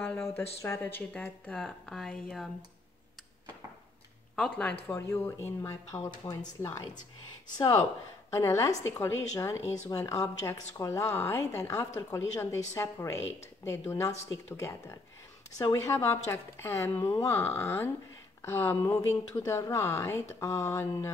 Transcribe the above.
Follow the strategy that I outlined for you in my PowerPoint slides. So, an elastic collision is when objects collide and after collision they separate, they do not stick together. So we have object M1 moving to the right on